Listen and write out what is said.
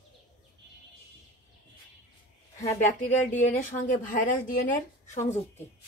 হ্যাঁ, ব্যাকটেরিয়াল ডিএনএর সঙ্গে ভাইরাস ডিএনএর সংযুক্তি।